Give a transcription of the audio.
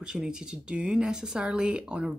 Opportunity to do necessarily on a